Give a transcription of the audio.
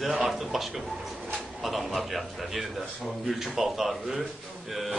Artıq başqa adamlar gəldilər. Yenə də mülki paltarlı.